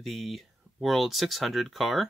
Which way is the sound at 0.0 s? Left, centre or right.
Centre.